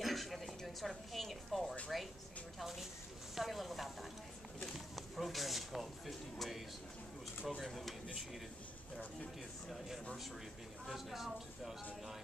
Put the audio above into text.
Initiative that you're doing, sort of paying it forward, right? So you were telling me. Tell me a little about that. The program is called 50 Ways. It was a program that we initiated at our 50th anniversary of being in business in 2009.